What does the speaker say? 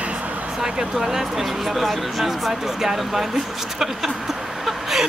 Sakė tualetai, mes patys geriam vandenį iš tualeto.